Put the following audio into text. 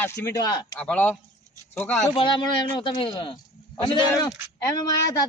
Cement વાળા. આ ભળો છોકરા. શું ભલામણો એમનો તમે તો એમનો આયા હતા.